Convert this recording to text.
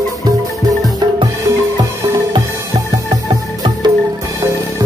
(no speech)